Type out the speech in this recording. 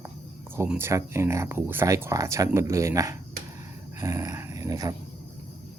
คมชัดเนี่ยนะครับหูซ้ายขวาชัดหมดเลยนะ นะครับ